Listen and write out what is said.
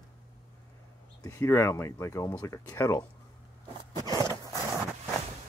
The heater atom, like almost like a kettle.